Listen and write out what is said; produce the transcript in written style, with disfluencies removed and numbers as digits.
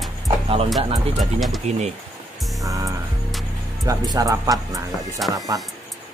Kalau enggak nanti jadinya begini. Nah, nggak bisa rapat. Nah, nggak bisa rapat.